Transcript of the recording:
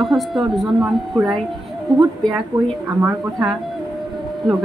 বয়সস্থ দুজনমান খুৰাই বহুত বেয়াকৈ আমাৰ কথা।